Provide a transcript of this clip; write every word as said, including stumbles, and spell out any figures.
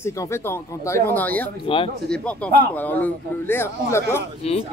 C'est qu'en fait, en- quand tu arrives en arrière, Ouais. c'est des portes en fibre. Alors le- le- l'air ouvre la porte. Mmh.